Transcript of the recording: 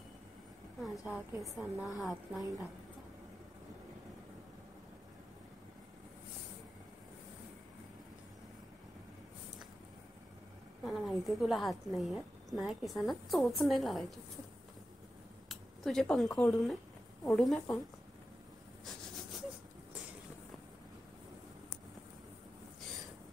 माझ्या केसांना हात नाही लावायचा. मला माहिती आहे तुला हात नाही आहे, माझ्या केसांना चोच नाही लावायची. तुझे पंख ओढू नये, ओढू नये पंख.